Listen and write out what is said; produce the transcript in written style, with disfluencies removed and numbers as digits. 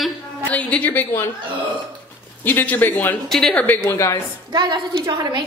And then you did your big one. You did your big one. She did her big one, guys. Guys, I should teach y'all how to make